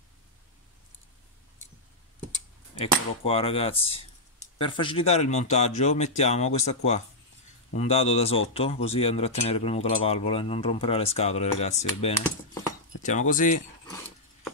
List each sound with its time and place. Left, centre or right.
2.8 s speech: centre
11.6 s cutlery: centre
13.3 s cutlery: left